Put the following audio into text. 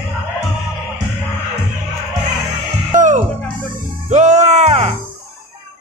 Satu, dua.